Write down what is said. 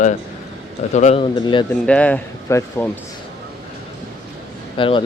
தொடருந்து நிலையத்தின் பிளாட்ஃபார்ம்ஸ் பாருங்க.